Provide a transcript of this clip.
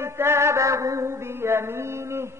كتابه بيمينه.